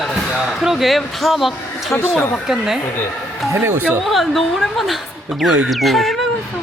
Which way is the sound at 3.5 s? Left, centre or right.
Right.